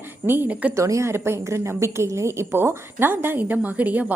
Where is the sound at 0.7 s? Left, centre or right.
Right.